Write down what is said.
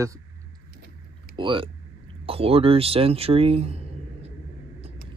What, quarter century?